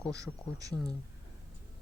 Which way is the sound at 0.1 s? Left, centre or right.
Centre.